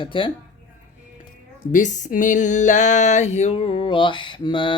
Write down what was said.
সাথে। বিসমিল্লাহির রহমানির।